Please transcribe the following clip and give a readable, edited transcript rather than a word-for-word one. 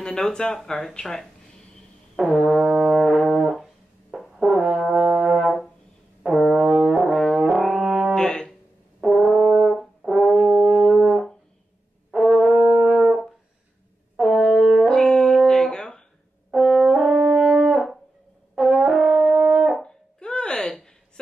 The notes out. All right, try it. Good. G, there you go. Good.